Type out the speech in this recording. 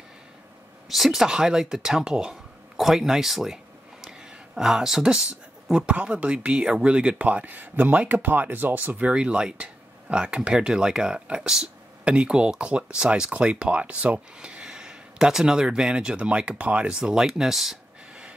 Seems to highlight the temple quite nicely. So this would probably be a really good pot. The mica pot is also very light compared to like an equal size clay pot. So that's another advantage of the mica pot, is the lightness.